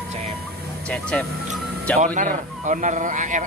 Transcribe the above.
Cecep. Owner AR.